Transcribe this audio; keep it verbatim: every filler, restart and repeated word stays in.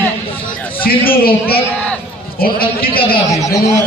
सिंधु रोहतक और अंकिता दादी दोनों।